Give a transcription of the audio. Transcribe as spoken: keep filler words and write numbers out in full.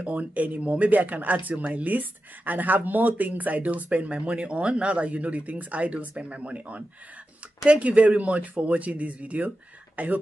On anymore. Maybe I can add to my list and have more things I don't spend my money on, now that you know the things I don't spend my money on. Thank you very much for watching this video. I hope.